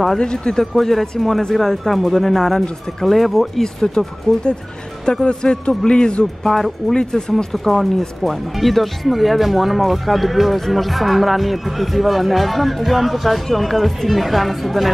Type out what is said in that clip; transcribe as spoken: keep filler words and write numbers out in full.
Različito i takođe recimo one zgrade tamo od one narandžaste ka levo, isto je to fakultet, tako da sve je to blizu par ulica, samo što kao nije spojeno. I došli smo da jedemo u onom Avokado Bros, možda sam vam ranije pokazivala, ne znam. Uglavnom pokazat ću vam kada stigne hrana, sad da ne.